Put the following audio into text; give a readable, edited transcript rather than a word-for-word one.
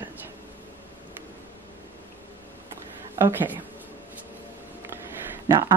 Okay. Now